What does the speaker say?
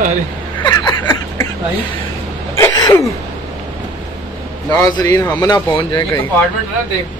नाजरीन, हम ना पहुंच जाए कहीं। अपार्टमेंट ना देख।